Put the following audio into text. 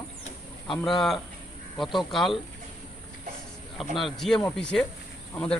আমরা গতকাল আপনার জিএম অফিসে আমাদের।